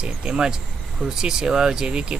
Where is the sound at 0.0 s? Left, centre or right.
Right.